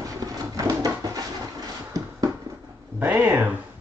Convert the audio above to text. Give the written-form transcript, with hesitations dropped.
Bam!